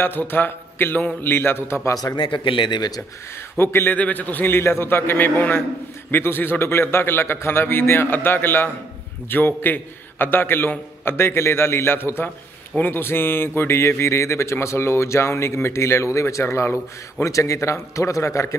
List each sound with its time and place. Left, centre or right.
0.0 s a man's voice: left
2.1 s a man's voice: left
3.5 s a man's voice: left